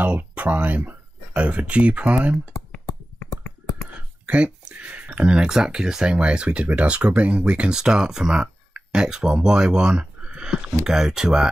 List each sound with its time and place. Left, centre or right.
0.0 s speech: right
3.2 s a sound: left
4.3 s speech: centre